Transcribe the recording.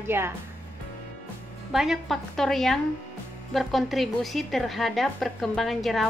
Banyak faktor yang berkontribusi terhadap perkembangan jerawat.